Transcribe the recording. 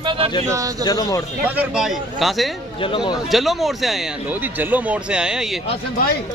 जल्लो मोड़ से। कहाँ से? जल्लो मोड़। जल्लो मोड़ से आए हैं। लो जी, जल्लो मोड़ से आए हैं ये। भाई।